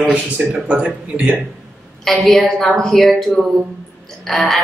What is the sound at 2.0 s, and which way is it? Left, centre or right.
A woman's voice, centre.